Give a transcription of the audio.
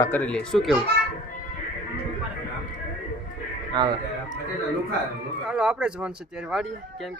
કરી લે. શું કેવું? હાલો હાલો, આપણે જવાનું છે ત્યારે વાડીએ, કેમ.